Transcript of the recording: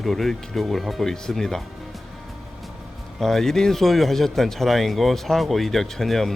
km를 기록을 하고 있습니다. 1인 소유하셨던 차량이고 사고 이력 전혀 없는.